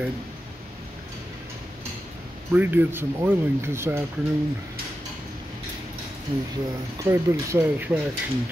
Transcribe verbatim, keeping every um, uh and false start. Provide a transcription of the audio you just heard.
Bree did some oiling this afternoon. There's uh, quite a bit of satisfaction.